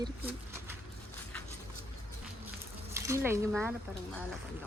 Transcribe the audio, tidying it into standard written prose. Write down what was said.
இருக்கு. இல்லை, இங்கே மேலே பாருங்க, மேலே கொஞ்சம்.